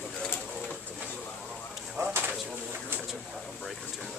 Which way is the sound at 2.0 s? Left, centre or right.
Right.